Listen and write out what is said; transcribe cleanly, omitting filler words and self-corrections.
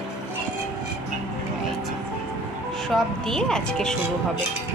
সব দিয়ে আজকে শুরু হবে।